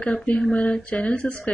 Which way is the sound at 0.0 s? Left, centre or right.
Left.